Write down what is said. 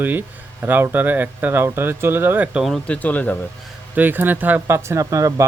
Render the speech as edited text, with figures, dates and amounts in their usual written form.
রাউটারে, একটা রাউটারে চলে যাবে, একটা অনুতে চলে যাবে। তো এখানে পাচ্ছেন আপনারা।